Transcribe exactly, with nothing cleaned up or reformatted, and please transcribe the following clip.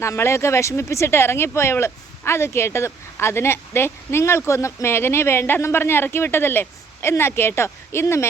നമ്മളെയൊക്കെ വിഷമിപ്പിച്ചിട്ട് ഇറങ്ങിപ്പോയവള്. അത് കേട്ടതും അതിന് ദേ നിങ്ങൾക്കൊന്നും മേഘനെ വേണ്ടെന്നും പറഞ്ഞ് ഇറക്കി വിട്ടതല്ലേ? എന്നാ കേട്ടോ, ഇന്ന്.